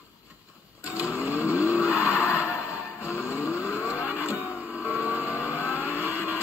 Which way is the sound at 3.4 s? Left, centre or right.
Right.